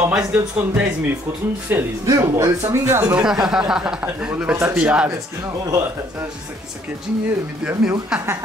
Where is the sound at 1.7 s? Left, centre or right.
Right.